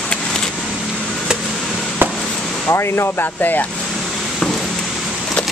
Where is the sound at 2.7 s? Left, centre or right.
Left.